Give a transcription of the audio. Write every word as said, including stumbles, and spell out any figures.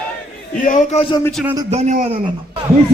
ఈ అవకాశం ఇచ్చినందుకు ధన్యవాదాలు అన్న.